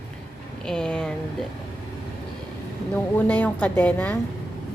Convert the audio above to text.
And nung una yung kadena.